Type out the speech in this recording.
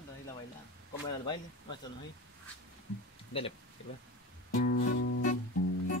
Ahí la bailada. ¿Cómo era el baile? Muéstranos ahí. Dele, quiero ver.